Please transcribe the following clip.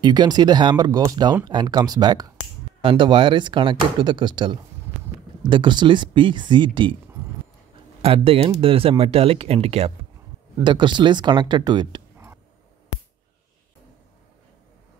You can see the hammer goes down and comes back, and the wire is connected to the crystal. The crystal is PZT. At the end there is a metallic end cap. The crystal is connected to it.